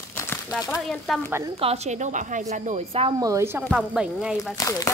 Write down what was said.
Và các bác yên tâm, vẫn có chế độ bảo hành là đổi dao mới trong vòng 7 ngày và sửa.